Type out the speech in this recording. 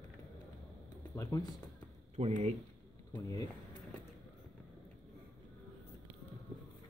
Life points? 28. 28.